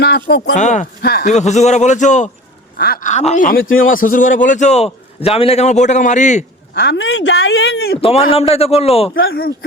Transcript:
না। হ্যাঁ, তুমি শ্বশুর ঘরে বলেছো? আমি তুমি আমার শ্বশুর ঘরে বলেছো যে আমি নাকি আমার বউটাকে মারি? আমি যাইনি। তোমার নামটাই তো করলো।